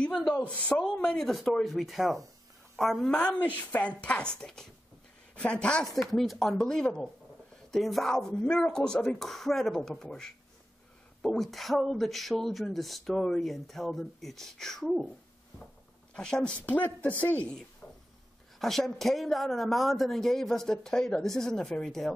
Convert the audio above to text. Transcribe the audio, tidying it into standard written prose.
Even though so many of the stories we tell are mamish fantastic. Fantastic means unbelievable. They involve miracles of incredible proportion. But we tell the children the story and tell them it's true. Hashem split the sea. Hashem came down on a mountain and gave us the Torah. This isn't a fairy tale.